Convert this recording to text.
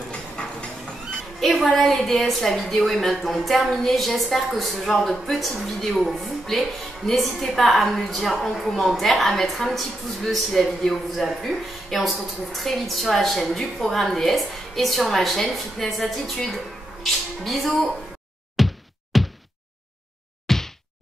Et voilà les déesses, la vidéo est maintenant terminée. J'espère que ce genre de petite vidéo vous plaît. N'hésitez pas à me le dire en commentaire, à mettre un petit pouce bleu si la vidéo vous a plu. Et on se retrouve très vite sur la chaîne du programme DS et sur ma chaîne Fitness Attitude. Bisous!